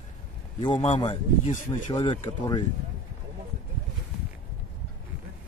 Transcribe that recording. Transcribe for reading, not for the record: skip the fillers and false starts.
Его мама единственный человек, который.